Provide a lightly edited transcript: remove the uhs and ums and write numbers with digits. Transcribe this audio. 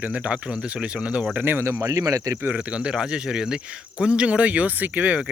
வந்து டாக்டர் வந்து சொல்லி சொன்னது உடனே வந்து மல்லி மேலே திருப்பி விடுறதுக்கு வந்து ராஜேஸ்வரி வந்து கொஞ்சம் கூட யோசிக்கவே.